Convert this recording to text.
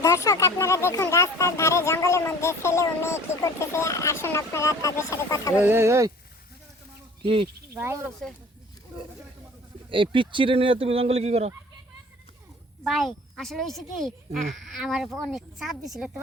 দর্শক, আপনারা দেখুন রাস্তার ধারে জঙ্গলের মধ্যে ছেলে ও মেয়ে কি করতেছে। আসুন আপনারা তাদের সাথে কথা বলি। এই এই এই কি? ভাই। এই পিচ্চিরে নিয়ে তুমি জঙ্গলে কি করো? ভাই, আসলে হয়েছে কি, আমার উপর অনেক চাপ দিছিল তো।